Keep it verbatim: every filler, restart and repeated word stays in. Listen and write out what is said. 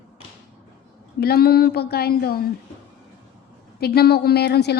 Bilang mo mo pagkain doon. Tignan mo kung meron silang.